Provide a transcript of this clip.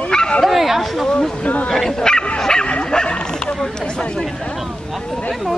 Ja.